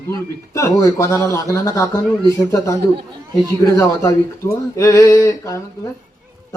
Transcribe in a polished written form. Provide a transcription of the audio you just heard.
तांदूळ विकत? होय, कोणाला लागला ना काकानू रेशनचा तांदूळ, हे जिकडे जाऊ आता विकतो. ए, ए, ए, काय म्हणतो?